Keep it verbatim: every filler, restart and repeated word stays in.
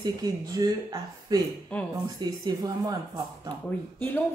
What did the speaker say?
Ce que Dieu a fait. Mm. Donc, c'est, c'est vraiment important. Oui. Ils l'ont.